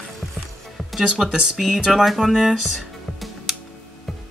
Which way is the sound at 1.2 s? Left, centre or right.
Centre.